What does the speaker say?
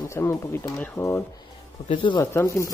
Pensamos un poquito mejor, porque esto es bastante